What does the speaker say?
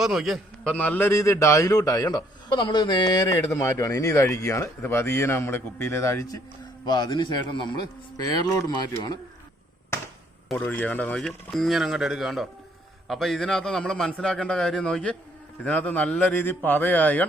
അപ്പോൾ നോക്കിയേ, ഇപ്പം നല്ല രീതിയിൽ ഡൈലൂട്ടായി കണ്ടോ. അപ്പോൾ നമ്മൾ നേരെ എടുത്ത് മാറ്റുവാണ്. ഇനി ഇത് അഴിക്കുകയാണ്. ഇത് പതിയെ നമ്മൾ കുപ്പിയിലേത് അഴിച്ച് അപ്പോൾ അതിനുശേഷം നമ്മൾ സ്പെയറിലോട്ട് മാറ്റുവാണ്. അങ്ങോട്ട് ഒഴിക്കുക കണ്ടോ, നോക്കി ഇങ്ങനെ അങ്ങോട്ട് എടുക്കുക കണ്ടോ. അപ്പോൾ ഇതിനകത്ത് നമ്മൾ മനസ്സിലാക്കേണ്ട കാര്യം നോക്കി, ഇതിനകത്ത് നല്ല രീതിയിൽ പതയായി.